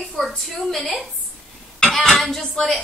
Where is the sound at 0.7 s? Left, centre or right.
Centre.